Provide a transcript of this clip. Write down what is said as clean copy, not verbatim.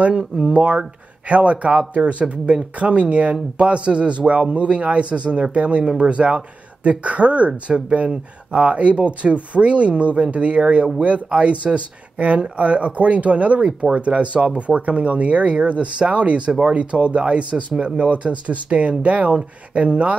Unmarked helicopters have been coming in, buses as well, moving ISIS and their family members out. The Kurds have been able to freely move into the area with ISIS. And according to another report that I saw before coming on the air here, the Saudis have already told the ISIS militants to stand down and not